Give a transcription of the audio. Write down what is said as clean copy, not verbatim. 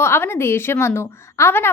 അവന് ദേഷ്യം വന്നു. അവൻ.